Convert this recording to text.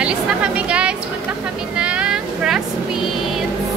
Alis na kami, guys. Punta kami ng Crosswinds.